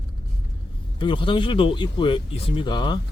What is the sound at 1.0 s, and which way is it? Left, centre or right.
Speech, centre.